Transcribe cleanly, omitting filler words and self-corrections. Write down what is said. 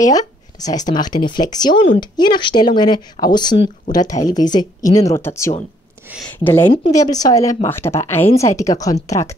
Er, das heißt, er macht eine Flexion und je nach Stellung eine Außen- oder teilweise Innenrotation. In der Lendenwirbelsäule macht er bei einseitiger Kontraktion